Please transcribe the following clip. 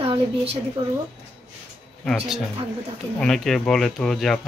তাহলে বিয়ে শাদী করবো, ইনশাল্লাহ আচ্ছা, তো থাকবো তাকে নিয়ে। অনেকে বলে তো যে আপনার।